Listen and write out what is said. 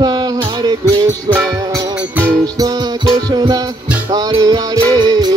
Hare Krishna, Krishna Krishna, Hare Hare.